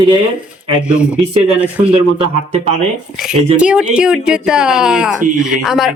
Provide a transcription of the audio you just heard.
একদম বিচে যেন সুন্দর মতো হাঁটতে পারে, এই জন্য এই কিউট কিউট জুতা। নিয়েছি। আমার।